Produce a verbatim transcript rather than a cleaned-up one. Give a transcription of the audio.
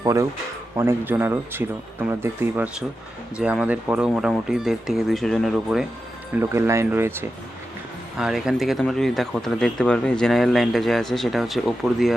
পরেও অনেকজন আরও ছিল। তোমরা দেখতেই পারছো যে আমাদের পরেও মোটামুটি দেড় থেকে দুইশো জনের উপরে লোকের লাইন রয়েছে। আর এখান থেকে তোমরা যদি দেখো তাহলে দেখতে পারবে জেনারেল লাইনটা যে আছে সেটা হচ্ছে ওপর দিয়ে।